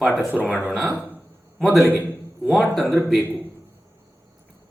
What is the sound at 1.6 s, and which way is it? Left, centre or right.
Speech, centre.